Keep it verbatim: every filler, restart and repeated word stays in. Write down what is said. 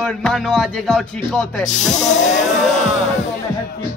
Hermano, ha llegado Chicote. Entonces,